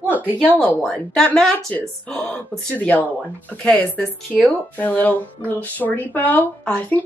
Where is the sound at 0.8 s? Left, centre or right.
Centre.